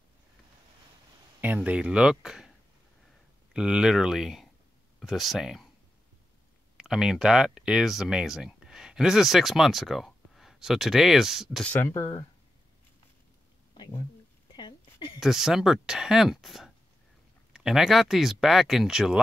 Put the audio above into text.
And they look literally the same. I mean, that is amazing. And this is 6 months ago. So today is December Like 10th. December 10th. And I got these back in July.